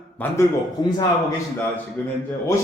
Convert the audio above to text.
만들고 공사하고 계신다. 지금 현재.